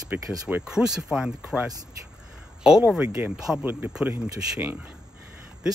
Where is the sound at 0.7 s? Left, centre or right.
Centre.